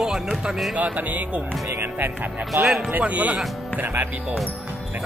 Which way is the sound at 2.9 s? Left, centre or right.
Right.